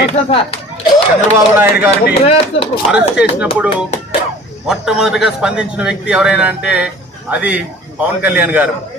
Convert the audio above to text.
చంద్రబాబు నాయుడు గారిని అరెస్ట్ చేసినప్పుడు మొట్టమొదటిగా స్పందించిన వ్యక్తి ఎవరైనా అంటే అది పవన్ కళ్యాణ్ గారు.